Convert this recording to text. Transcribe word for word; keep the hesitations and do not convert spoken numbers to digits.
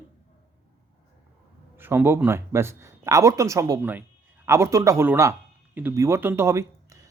সম্ভব নয়, ব্যাস, আবর্তন সম্ভব নয়, আবর্তনটা হলো না, কিন্তু বিবর্তন তো হবে।